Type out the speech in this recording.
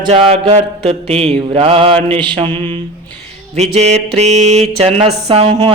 జాగర్త తీవ్రానిశం. విజేత్రీ చ నః.